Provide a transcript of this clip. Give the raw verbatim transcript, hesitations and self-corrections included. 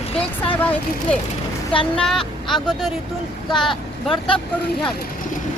बेग साहेब आहेत तिथले, त्यांना अगोदर इथून का बडतर्फ करून घ्यावे.